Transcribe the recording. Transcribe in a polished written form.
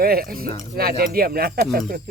หน้าสเตเดียมนะ